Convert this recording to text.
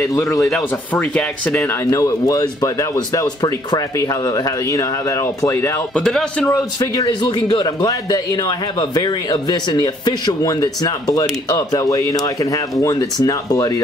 That was a freak accident. I know it was, but that was pretty crappy how that all played out. But the Dustin Rhodes figure is looking good. I'm glad that, you know, I have a variant of this and the official one that's not bloodied up. That way, you know, I can have one that's not bloodied